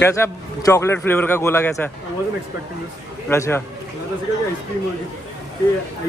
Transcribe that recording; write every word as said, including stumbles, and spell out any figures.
कैसा chocolate flavour का गोला कैसा है? I wasn't expecting this. अच्छा। मैं तो सीखा कि आइसक्रीम होगी। ये।